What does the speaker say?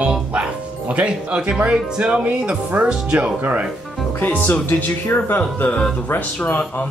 Don't laugh. Okay? Okay, Murray, tell me the first joke. All right. Okay, so did you hear about the restaurant on